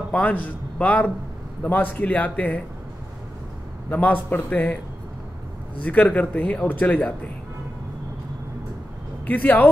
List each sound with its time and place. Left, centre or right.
0.1 s a man's voice: centre
3.9 s a man's voice: left
5.8 s a man's voice: centre
9.2 s speech: left